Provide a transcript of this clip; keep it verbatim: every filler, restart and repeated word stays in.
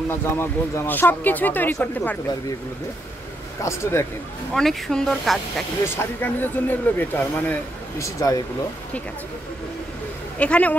জামা, গোল জামা সবকিছুই তৈরি করতে পারবে। পারবে এগুলো দিয়ে। কাজটা দেখেন, অনেক সুন্দর কাজ দেখেন। শাড়ি কামিজের জন্য এগুলো বেটার, মানে বেশি যায় এগুলো। ঠিক আছে, এখানে।